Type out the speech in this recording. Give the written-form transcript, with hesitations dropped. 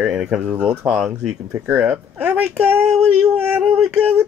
And it comes with a little tongs so you can pick her up. Oh my god, what do you want? Oh my god,